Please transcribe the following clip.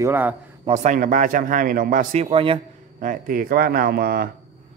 Là màu xanh là 320.000 đồng bao ship các bác nhé. Đấy, thì các bác nào mà.